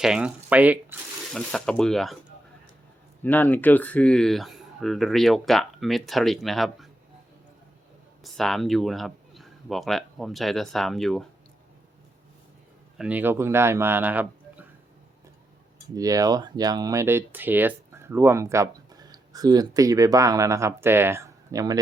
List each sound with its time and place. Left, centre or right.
0.0 s speech: centre
3.2 s speech: centre
8.2 s speech: centre
13.0 s speech: centre
16.0 s speech: centre